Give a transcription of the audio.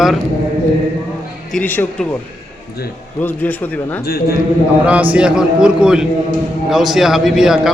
30শে October, রোজ বৃহস্পতিবার না? আমরা আছি এখন পুরকুইল গাউসিয়া হাবিবিয়া।